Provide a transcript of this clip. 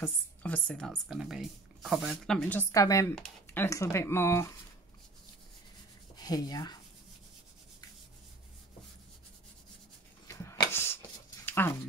Because obviously that's going to be covered. Let me just go in a little bit more here. And